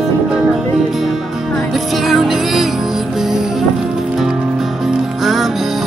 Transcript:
If you need me, I'm here.